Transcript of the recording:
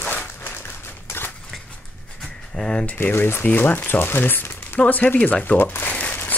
And here is the laptop, and it's not as heavy as I thought.